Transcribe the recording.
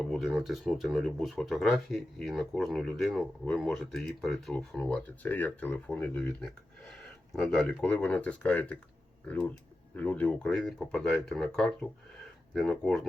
Буде натиснути на любу з фотографій, і на кожну людину ви можете їй перетелефонувати. Це як телефонний довідник. Надалі, коли ви натискаєте "Люди України", попадаєте на карту, де на кожну